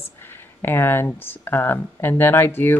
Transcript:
And then I do